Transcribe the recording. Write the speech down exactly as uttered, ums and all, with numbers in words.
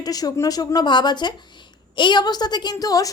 একটু শুকনো শুকনো ভাব আছে। এই অবস্থাতে কিন্তু ও।